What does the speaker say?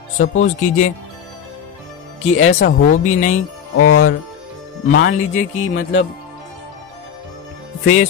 Suppose कीजिए कि ऐसा हो भी नहीं और मान लीजिए कि मतलब फेस।